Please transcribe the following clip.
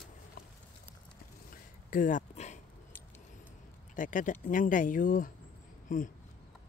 เกือบ แต่ก็ยังได้อยู่